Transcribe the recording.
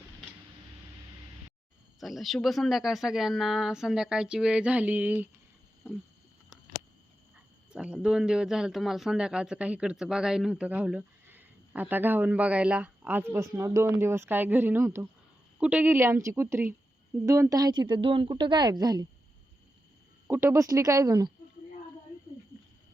चला, शुभ संध्याकाळ सगळ्यांना. संध्याकाळची वेळ झाली. चला, 2 दिवस झालं तुम्हाला संध्याकाळचं काही इकडचं बघायला नव्हतं गावलं. आता घावून बघायला आजपासून 2 दिवस काय घरी नव्हतो. कुठे गेली आमची कुत्री? दोन तर आहे तिथं, दोन कुठं गायब झाली, कुठं बसली काय जणू.